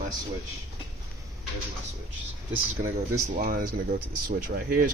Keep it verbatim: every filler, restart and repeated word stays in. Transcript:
My switch. There's my switch. This is gonna go, this line is gonna go to the switch right here.